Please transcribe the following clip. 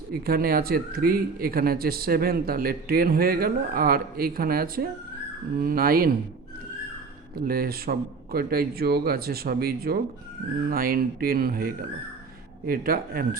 এখানে আছে 3, এখানে আছে 7, তাহলে 10 হয়ে গেল। আর এইখানে আছে 9, তাহলে সব কয়টাই যোগ আছে, সবই যোগ, 19 হয়ে গেল। এটা অ্যান্সার।